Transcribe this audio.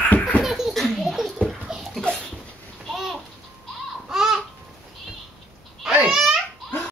Hey!